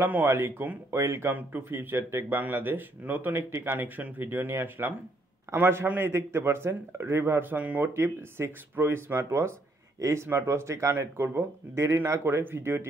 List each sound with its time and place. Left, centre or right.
0.0 s speech: right
7.9 s speech: right